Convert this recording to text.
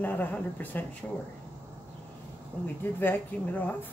Not 100% sure. We did vacuum it off.